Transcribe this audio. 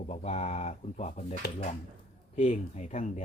บอกว่าคุณพ่อเพิ่นได้ไปร้องเพลงให้ทั้งแด